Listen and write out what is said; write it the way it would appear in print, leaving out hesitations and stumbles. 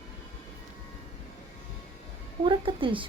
ഉറക്കത്തിൽ.